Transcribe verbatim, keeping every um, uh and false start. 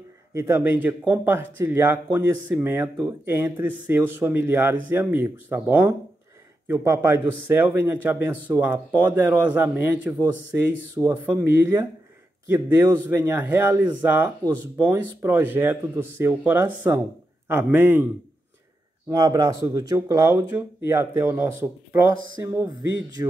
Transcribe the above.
E também de compartilhar conhecimento entre seus familiares e amigos, tá bom? Que o Papai do Céu venha te abençoar poderosamente, você e sua família. Que Deus venha realizar os bons projetos do seu coração. Amém? Um abraço do tio Cláudio e até o nosso próximo vídeo.